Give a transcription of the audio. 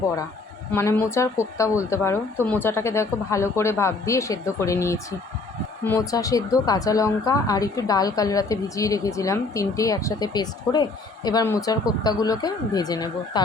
বড়া, মানে মোচার কোপ্তা বলতে পারো। তো মোচাটাকে দেখো ভালো করে ভাপ দিয়ে সেদ্ধ করে নিয়েছি। মোচা সেদ্ধ, কাঁচা লঙ্কা আর একটু ডাল কাল রাতে ভিজিয়ে রেখেছিলাম, তিনটেই একসাথে পেস্ট করে এবার মোচার কোপ্তাগুলোকে ভেজে নেব। তার।